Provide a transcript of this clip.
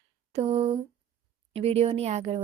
તો વિડીયોની આગળ.